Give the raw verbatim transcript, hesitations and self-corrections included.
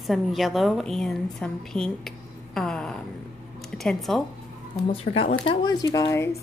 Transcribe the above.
Some yellow and some pink um, tinsel. Almost forgot what that was, you guys.